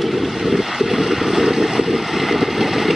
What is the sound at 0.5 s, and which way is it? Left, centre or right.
Boat, centre.